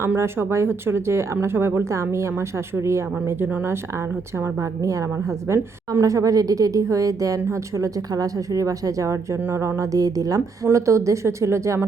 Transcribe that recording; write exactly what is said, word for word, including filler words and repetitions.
আমরা সবাই হচ্ছিল যে, আমরা সবাই বলতে আমি, আমার শাশুড়ি, আমার মেজো ননাস আর হচ্ছে আমার ভাগ্নি আর আমার হাজব্যান্ড, আমরা সবাই রেডি টেডি হয়ে দেন হচ্ছিল যে খালা শাশুড়ি বাসায় যাওয়ার জন্য রওনা দিয়ে দিলাম। মূলত উদ্দেশ্য ছিল যে আমার।